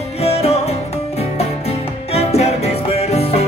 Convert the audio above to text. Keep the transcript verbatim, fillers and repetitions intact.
Quiero echar mis versos.